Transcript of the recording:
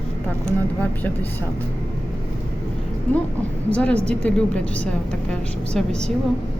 Так, вона 2,50. Ну, зараз діти люблять все таке, щоб все висіло.